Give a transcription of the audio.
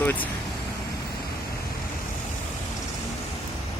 Ось.